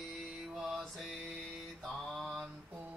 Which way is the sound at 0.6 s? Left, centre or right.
Centre.